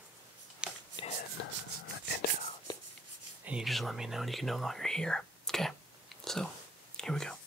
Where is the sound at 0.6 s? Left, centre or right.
Centre.